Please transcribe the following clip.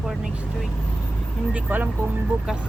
For next week. Hindi ko alam kung bukas.